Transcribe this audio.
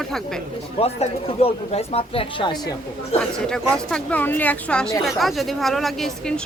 থাকবে। গজ থাকবে খুবই অল্প প্রাইস, মাত্র 180 আপু। আচ্ছা, এটা গজ থাকবে অনলি 180 টাকা। যদি ভালো লাগে স্ক্রিন।